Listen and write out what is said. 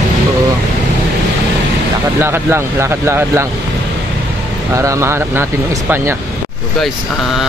So, lakad-lakad lang, lakad-lakad lang para mahanap natin yung Espanya. So guys,